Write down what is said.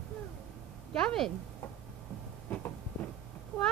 Gavin.